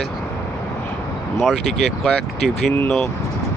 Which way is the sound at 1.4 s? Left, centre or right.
Centre.